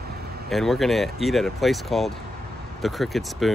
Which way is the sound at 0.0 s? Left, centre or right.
Right.